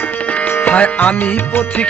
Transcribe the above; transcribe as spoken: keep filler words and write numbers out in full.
হায় আমি পথিক।